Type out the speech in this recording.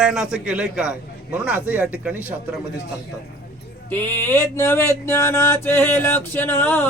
असं केलंय काय? म्हणून असं या ठिकाणी शास्त्रामध्ये सांगतात. ते नवे ज्ञानाचे हे लक्षण.